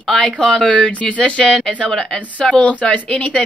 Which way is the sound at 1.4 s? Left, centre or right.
Centre.